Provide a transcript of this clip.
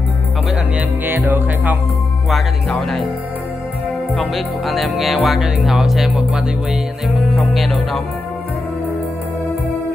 Không biết anh em nghe được hay không qua cái điện thoại này. Không biết anh em nghe qua cái điện thoại xem hoặc qua tivi anh em không nghe được đâu.